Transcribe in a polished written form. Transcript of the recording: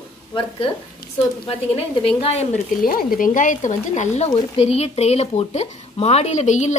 Work. So இப்போ பார்த்தீங்கன்னா இந்த வெங்காயம் இருக்கு இல்லையா, இந்த வெங்காயத்தை வந்து நல்ல ஒரு பெரிய ட்ரேல போட்டு மாடியில் வெயிலில்.